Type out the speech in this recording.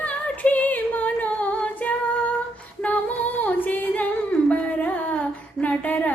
Manoja Namo Chidambara.